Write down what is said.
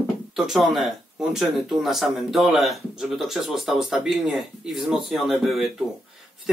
Toczone łączyny tu na samym dole, żeby to krzesło stało stabilnie i wzmocnione były tu.